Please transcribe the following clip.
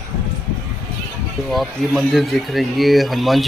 तो आप ये मंदिर देख रहे हैं, ये हनुमान जी।